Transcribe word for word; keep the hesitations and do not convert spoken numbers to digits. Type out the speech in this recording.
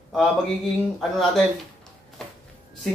Uh, magiging ano natin,